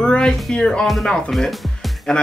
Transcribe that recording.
Right here on the mouth of it. And I